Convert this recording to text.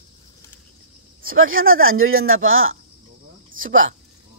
수박이 하나도 안 열렸나 봐. 뭐가? 수박.